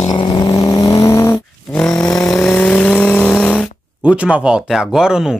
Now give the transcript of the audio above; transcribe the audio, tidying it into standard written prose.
Última volta, é agora ou nunca.